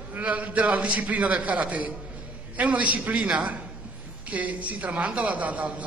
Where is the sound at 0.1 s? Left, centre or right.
Right.